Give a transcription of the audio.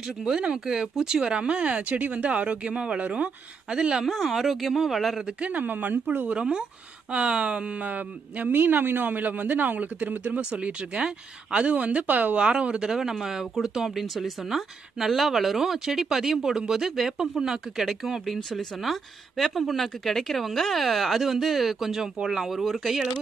இருக்கும்போது நமக்கு பூச்சி வராமல் செடி வந்து ஆரோக்கியமாக வளரும். அது இல்லாமல் ஆரோக்கியமாக வளர்கிறதுக்கு நம்ம மண்புழு உரமும் மீன் அமினோ அமிலம் வந்து நான் உங்களுக்கு திரும்ப திரும்ப சொல்லிட்டு இருக்கேன். அது வந்து இப்போ வாரம் ஒரு தடவை நம்ம கொடுத்தோம் அப்படின்னு சொல்லி சொன்னால் நல்லா வளரும். செடி பதியம் போடும்போது வேப்பம் புண்ணாக்கு கிடைக்கும் அப்படின்னு சொல்லி சொன்னால் வேப்பம் புண்ணாக்கு கிடைக்கிறவங்க அது வந்து கொஞ்சம் போடலாம். ஒரு கையளவு.